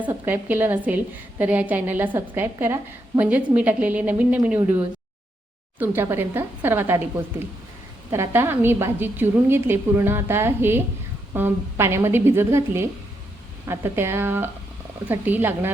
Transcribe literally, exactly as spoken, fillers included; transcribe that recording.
Subscribe केलं नसेल तर या चॅनलला सबस्क्राईब करा, म्हणजेच मी टाकलेले नवीन नवीन व्हिडिओज तुमच्यापर्यंत सर्वात आधी पोचतील. तर आता मी भाजी चिरून घेतले पूर्ण. आता हे पाण्यामध्ये भिजत घातले. आता त्यासाठी लागणार.